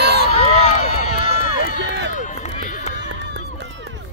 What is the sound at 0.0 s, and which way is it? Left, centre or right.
Run, right.